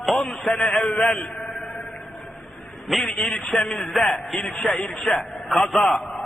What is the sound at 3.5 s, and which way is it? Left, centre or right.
A man's voice, centre.